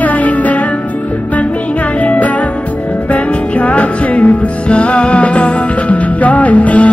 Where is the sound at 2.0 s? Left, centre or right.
Left.